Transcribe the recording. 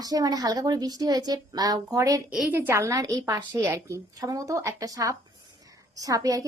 মানে হালকা করে বৃষ্টি হয়েছে, ঘরের এই যে জানলার এই পাশেই আর কি, সম্ভবত একটা সাপে আর কি।